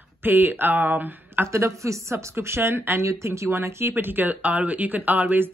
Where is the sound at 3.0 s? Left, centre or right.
Right.